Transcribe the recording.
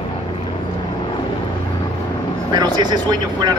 Pero si ese sueño fuera